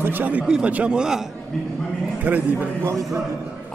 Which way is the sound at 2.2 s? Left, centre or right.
Right.